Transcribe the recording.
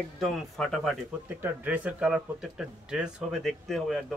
একদম ফাটাফাটি। প্রত্যেকটা ড্রেসের কালার, প্রত্যেকটা ড্রেস হবে দেখতে হবে একদম।